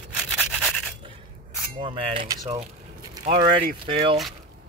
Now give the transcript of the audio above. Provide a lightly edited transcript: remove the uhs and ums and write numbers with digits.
More matting. So already fail.